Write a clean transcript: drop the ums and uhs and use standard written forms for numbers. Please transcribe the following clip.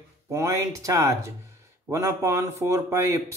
Point charge 1 upon 4 pi.